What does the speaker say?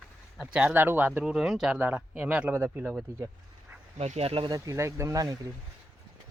આ 4 દાડું વાદળું રહ્યું ને, 4 દાડા એમાં આટલા બધા પીલા વધી જાય. બાકી આટલા બધા પીલા એકદમ ના નીકળી.